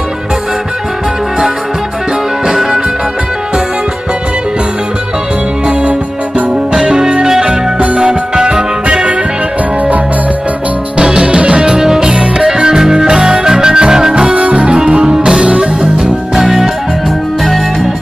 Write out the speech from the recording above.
(no speech)